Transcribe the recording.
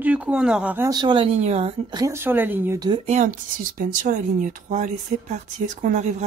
Du coup, on n'aura rien sur la ligne 1, rien sur la ligne 2 et un petit suspense sur la ligne 3. Allez, c'est parti. Est-ce qu'on arrivera